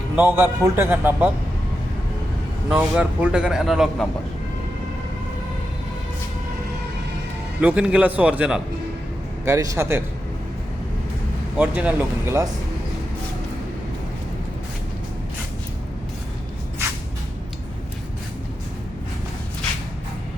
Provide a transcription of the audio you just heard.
নওগাঁর ফুল টাকার নাম্বার, নওগাঁর ফুল টাকার analogue number, looking glass original, গাড়ির সাথে original looking glass.